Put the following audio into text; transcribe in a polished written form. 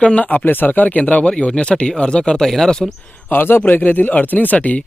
आपले सरकार केंद्रावर योजनेसाठी अर्ज करता येणार असून अर्ज प्रक्रियेतील अडचणींसाठी.